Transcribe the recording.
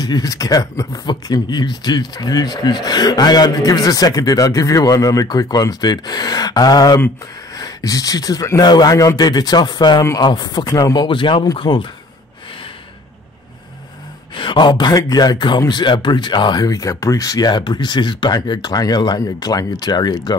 Just get the fucking huge, huge, huge, huge. Hang on, give us a second, dude. I'll give you one on the quick ones, dude. Is it no, hang on, dude. It's off. Oh, fucking hell, what was the album called? Oh, bang, yeah, Gomes, Bruce. Oh, here we go. Bruce, yeah, Bruce's Banger, Clanger, Langer, Clanger, Chariot. Go.